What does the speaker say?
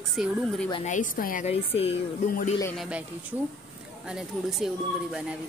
સેવ ડુંગળી બનાવીશ, તો અહીંયા આગળ સેવ ડુંગળી લઈને બેઠી છું અને થોડું સેવ ડુંગળી બનાવી.